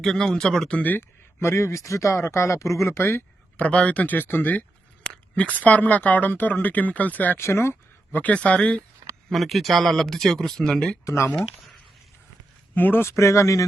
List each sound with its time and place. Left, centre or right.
0.0 s speech: centre
0.7 s speech: left
1.4 s speech: left
3.0 s speech: left
3.6 s speech: left
5.0 s speech: centre
7.3 s speech: left
8.1 s speech: left
9.3 s speech: centre
11.0 s speech: left
11.3 s speech: centre
12.7 s speech: left
13.1 s speech: left